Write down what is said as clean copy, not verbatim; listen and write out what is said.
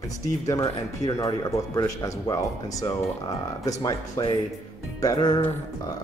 And Steve Dimmer and Peter Nardi are both British as well, and so this might play better.